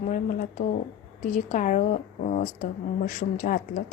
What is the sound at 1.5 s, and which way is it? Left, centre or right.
Speech, left.